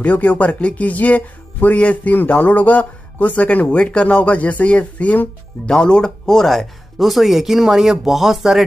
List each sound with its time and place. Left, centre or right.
0.0 s speech: left
5.7 s speech: centre